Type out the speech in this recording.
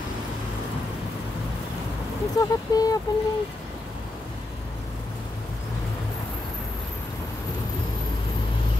I'm so happy opening.